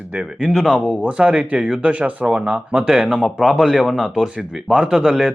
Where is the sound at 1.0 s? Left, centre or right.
Right.